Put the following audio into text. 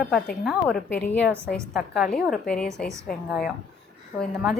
பார்த்திங்கன்னா ஒரு பெரிய சைஸ் தக்காளி, ஒரு பெரிய சைஸ் வெங்காயம். ஸோ இந்த மாதிரி.